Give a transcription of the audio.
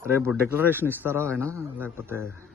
రేపు డిక్లరేషన్ ఇస్తారా ఆయన లేకపోతే?